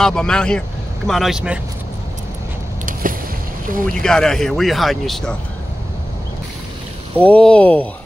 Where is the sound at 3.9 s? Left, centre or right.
Centre.